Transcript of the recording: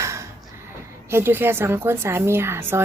เฮ็ดอยู่แค่สองคนสามีค่ะซอย